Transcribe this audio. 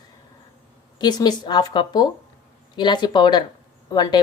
కిస్మిస్ half cup, ఇలాచీ powder 1.